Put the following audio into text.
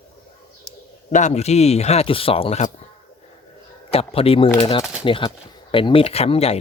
ด้ามอยู่ที่ 5.2 นะครับ จับพอดีมือเลยนะครับนี่ครับ เป็นมีดแคมป์ใหญ่